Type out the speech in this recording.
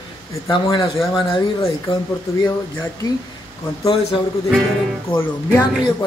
Estamos en la ciudad de Manabí, radicado en Portoviejo, ya aquí, con todo el sabor que usted quiere, colombiano y ecuatoriano.